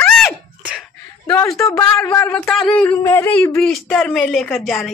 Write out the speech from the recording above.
दोस्तों बार बार बता रही हूँ, मेरे ही बिस्तर में लेकर जा रही।